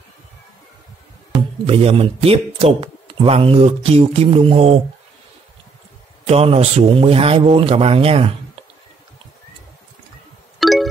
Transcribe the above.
Bây giờ mình tiếp tục vặn ngược chiều kim đồng hồ cho nó xuống 12V các bạn nha.